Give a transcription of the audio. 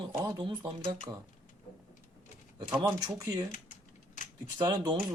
Aa, domuz lan, bir dakika. E tamam, çok iyi. İki tane domuz.